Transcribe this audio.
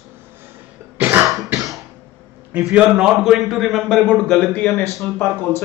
If you are not going to remember about Galathea National Park also,